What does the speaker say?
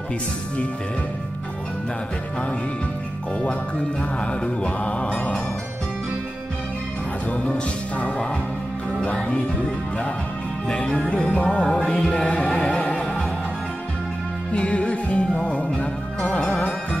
びすぎてこんな出会い怖くなるわ。窓の下は永遠に降った眠る森ね。夕日の中。